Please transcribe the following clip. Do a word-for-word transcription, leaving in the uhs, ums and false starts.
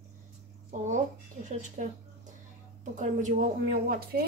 O, troszeczkę pokarm będzie miał łatwiej.